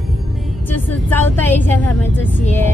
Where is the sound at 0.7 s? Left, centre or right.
Centre.